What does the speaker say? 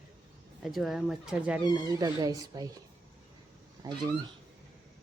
હજુ આ મચ્છર જાળી નવી લગાવીશ ભાઈ આજે મેં.